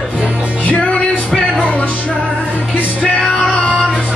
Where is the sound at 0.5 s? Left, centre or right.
Left.